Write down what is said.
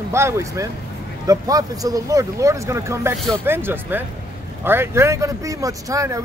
And byways, man. The prophets of the Lord. The Lord is going to come back to avenge us, man. All right? There ain't going to be much time that